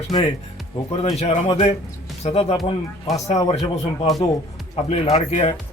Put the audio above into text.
प्रश्न आहे. भोकरदन शहरामध्ये सतत आपण 5-6 वर्षापासून पाहतो, आपले लाडके.